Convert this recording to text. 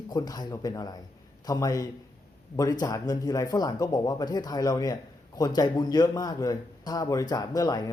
คนไทยเราเป็นอะไรทำไม บริจาคเงินทีไรฝรั่งก็บอกว่าประเทศไทยเราเนี่ยคนใจบุญเยอะมากเลย ถ้าบริจาคเมื่อไหร่เนี่ย